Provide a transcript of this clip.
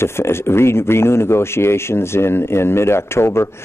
To renew negotiations in mid-October.